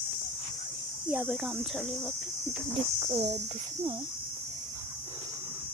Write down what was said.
यहाँ पे काम चालू है, दिसत नाही.